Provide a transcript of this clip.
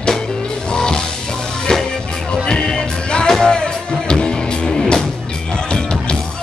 Someday it'll be light.